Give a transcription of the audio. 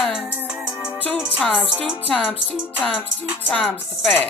Two times, two times, two times, two times the fast.